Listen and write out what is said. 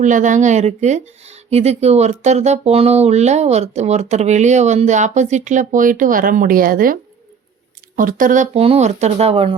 உள்ளதாங்க இருக்குது. இதுக்கு ஒருத்தர் தான் போகணும் உள்ள, ஒருத்தர் வெளியே வந்து ஆப்போசிட்டில் போயிட்டு வர முடியாது. ஒருத்தர் தான் போகணும், ஒருத்தர் தான் வரணும்.